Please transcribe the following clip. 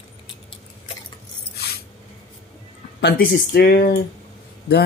Panty sister.